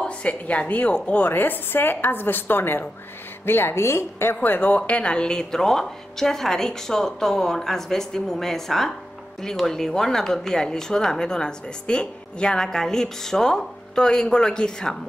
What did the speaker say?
Για 2 ώρες σε ασβεστόνερο. Δηλαδή έχω εδώ 1 λίτρο και θα ρίξω τον ασβέστη μου μέσα λίγο λίγο να το διαλύσω δαμέ τον ασβεστή για να καλύψω το κολοκύθα μου.